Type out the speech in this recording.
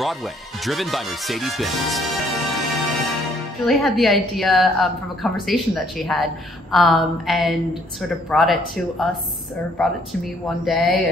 Broadway, driven by Mercedes-Benz. Julie had the idea from a conversation that she had and sort of brought it to us, or brought it to me one day.